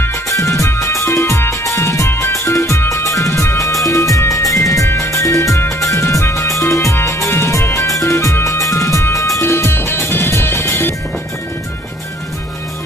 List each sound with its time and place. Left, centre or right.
0.3 s music: left
2.0 s music: left
2.4 s music: left
4.8 s music: left
9.4 s music: left